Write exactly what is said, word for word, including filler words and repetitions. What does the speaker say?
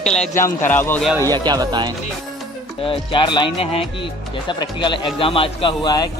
Exam ख़राब हो गया भैया, क्या बताएं। चार लाइनें हैं कि जैसा प्रैक्टिकल एग्ज़ाम आज का हुआ है।